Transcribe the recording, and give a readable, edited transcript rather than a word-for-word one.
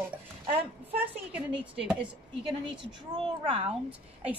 First thing you're going to need to do is you're going to need to draw round a